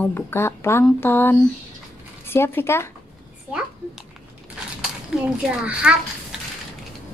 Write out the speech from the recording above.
Buka plankton. Siap, Vika? Siap. Yang jahat.